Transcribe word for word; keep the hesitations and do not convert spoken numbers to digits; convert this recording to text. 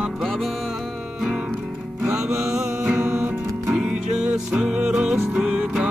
Baba, baba, idzie se roztyta.